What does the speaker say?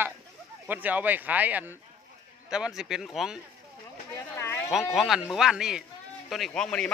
เพิ่นสิเอาไว้ขายอัน แต่มันสิเป็นของอันมื้อวานนี้ ตัวนี้ของมื้อนี้